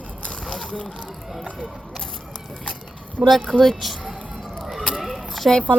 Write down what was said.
Burada kılıç şey falan.